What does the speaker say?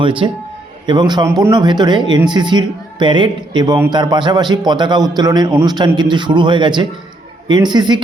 হয়েছে এবং সম্পূর্ণ ভেতরে এনসিসির প্যারেড এবং তার পাশাপাশি পতাকা উত্তোলনের অনুষ্ঠান কিন্তু শুরু হয়ে গেছে। এনসিসি।